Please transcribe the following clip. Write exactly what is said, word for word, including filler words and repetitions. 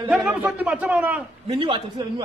Yɛn nam so di ma tɛm ana. Meni wa atɛm sɛ meni.